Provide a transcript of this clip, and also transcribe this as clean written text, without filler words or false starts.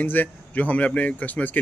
हैं जो हमने अपने कस्टमर्स के।